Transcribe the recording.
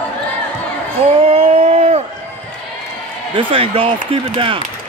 4. This ain't golf. Keep it down.